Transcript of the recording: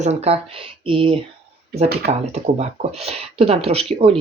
Казанках і запікали таку бабку. Додам трошки олії.